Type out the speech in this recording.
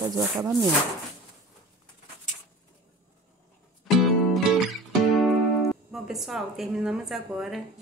Fazer o acabamento. Bom, pessoal, terminamos agora.